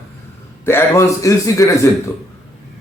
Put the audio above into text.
তো advance LC কেটেছেন তো।